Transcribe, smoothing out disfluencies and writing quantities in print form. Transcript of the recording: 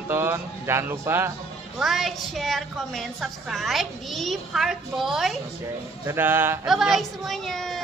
Nonton, jangan lupa like, share, comment, subscribe di Park Boy. Oke, dadah. Bye bye semuanya.